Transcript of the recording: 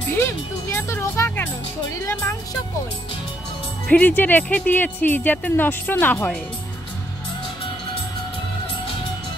ভীম, তুমি এত রোগা কেন? শরীরে মাংস কই? ফ্রিজে রেখে দিয়েছি যাতে নষ্ট না হয়।